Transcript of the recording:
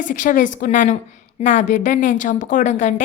శిక్ష వేసుకున్నాను. నా బిడ్డను నేను చంపుకోవడం కంటే.